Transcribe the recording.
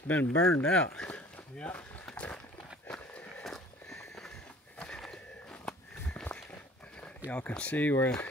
Been burned out. Yeah. Y'all can see where